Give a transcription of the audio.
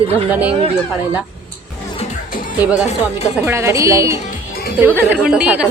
जमलं नाही व्हिडिओ काढायला. हे बघा, स्वामी कसा घोडागाडी. बसलाय. तो ते बघा उतरत होता घसरगुंडी. सारखा.